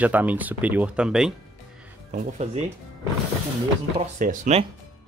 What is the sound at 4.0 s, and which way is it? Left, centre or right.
Speech, right.